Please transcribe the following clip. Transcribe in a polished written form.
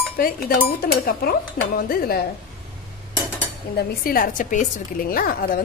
இப்போ இதை ஊற்றுனதுக்கப்புறம் நம்ம வந்து இதில் இந்த மிக்சியில் அரைச்ச பேஸ்ட் இருக்கு இல்லைங்களா, அதை வந்து